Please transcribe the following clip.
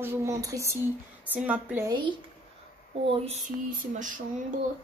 Je vous montre ici, c'est ma play. Oh, ici, c'est ma chambre.